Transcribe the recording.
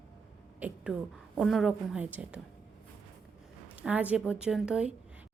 একটু অন্যরকম হয়ে যেত। আজ এ পর্যন্তই।